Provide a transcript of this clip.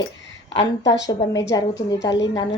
అంతా శుభమే జరుగుతుంది తల్లి. నన్ను.